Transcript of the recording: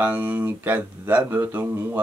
من كذبتم.